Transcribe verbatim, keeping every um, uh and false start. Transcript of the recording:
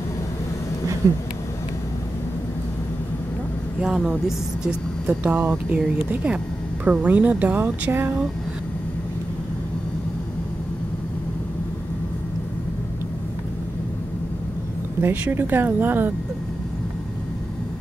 Y'all know this is just the dog area. They got Purina dog chow. They sure do got a lot of